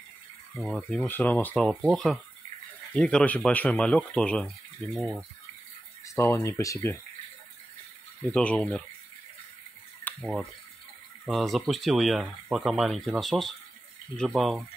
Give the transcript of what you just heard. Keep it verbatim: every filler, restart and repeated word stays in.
Вот, ему все равно стало плохо. И, короче, большой малек тоже, ему стало не по себе. И тоже умер. Вот. Запустил я пока маленький насос Джибао.